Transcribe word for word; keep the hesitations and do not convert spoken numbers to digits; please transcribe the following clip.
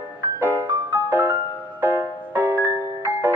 (no speech)